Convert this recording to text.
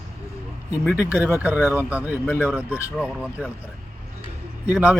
ಈ ಮೀಟಿಂಗ್ ಕರಿಬೇಕಾದ್ರೆ ಯಾರು ಅಂತಂದರೆ MLA ಅವರ ಅಧ್ಯಕ್ಷರು ಅವರು ಅಂತ ಹೇಳ್ತಾರೆ. ಈಗ ನಾವು.